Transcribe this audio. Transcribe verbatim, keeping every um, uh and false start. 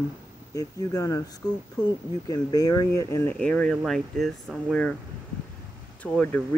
If you're gonna scoop poop, you can bury it in the area like this, somewhere toward the